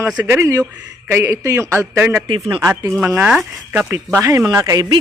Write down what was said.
Sigarilyo. Kaya ito yung alternative ng ating mga kapitbahay, mga kaibigan.